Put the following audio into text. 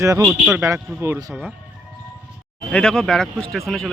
দেখো উত্তর ব্যারাকপুর পৌরসভা। এই দেখো ব্যারাকপুর স্টেশনে চলে।